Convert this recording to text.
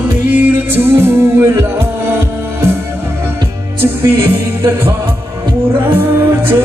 นี้และทุกเวลา จะมีแต่คำว่ารักเธอ